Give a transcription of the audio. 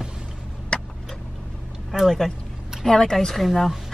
I like ice cream though.